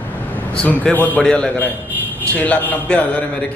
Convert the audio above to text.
सुन के बहुत बढ़िया लग रहा है। 6,90,000 है मेरे।